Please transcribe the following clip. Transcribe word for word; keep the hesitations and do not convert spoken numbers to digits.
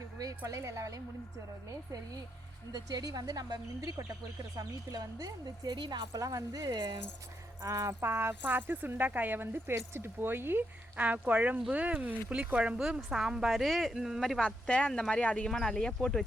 கொல்லையில் எல்லா வேலையும் முடிஞ்சிச்சு உறவுகளே. சரி, இந்த செடி வந்து நம்ம முந்திரி கொட்டை பொறுக்கிற சமயத்தில் வந்து இந்த செடி நான் அப்போல்லாம் வந்து பா பார்த்து சுண்டாக்காயை வந்து பறிச்சுட்டு போய் குழம்பு, புளிக்குழம்பு, சாம்பார், இந்த மாதிரி வத்தை அந்த மாதிரி அதிகமாக நிறையா போட்டு வச்சு.